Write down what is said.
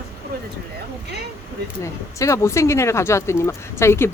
토론해 줄래요? 그게 그래도 네. 제가 못생긴 애를 가져왔더니만 자, 이렇게.